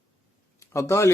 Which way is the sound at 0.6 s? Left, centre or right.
Left.